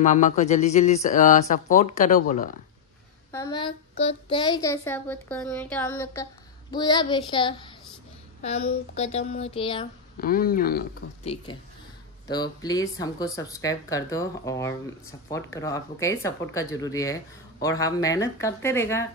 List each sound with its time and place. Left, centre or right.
0.0 s speech: left
3.3 s speech: centre
10.1 s speech: left
12.3 s speech: centre